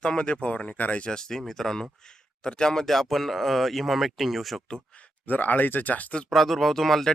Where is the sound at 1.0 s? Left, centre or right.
Centre.